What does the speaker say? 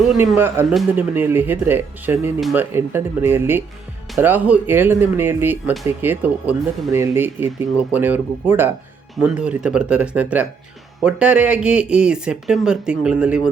ಗುರು ನಿಮ್ಮ 11ನೇ ಮನೆಯಲ್ಲಿ ಇದ್ದರೆ, ಶನಿ ನಿಮ್ಮ 8ನೇ ಮನೆಯಲ್ಲಿ, ರಾಹು 7ನೇ ಮನೆಯಲ್ಲಿ ಮತ್ತು ಕೇತು 1ನೇ ಮನೆಯಲ್ಲಿ ಈ ತಿಂಗಳು ಕೊನೆಯವರೆಗೂ ಕೂಡ ಮುಂದುವರಿತಾ ಬರ್ತಾರೆ ಸ್ನೇಹಿತರೆ. ಒಟ್ಟಾರೆಯಾಗಿ ಈ ಸೆಪ್ಟೆಂಬರ್ ತಿಂಗಳಿನಲ್ಲಿ.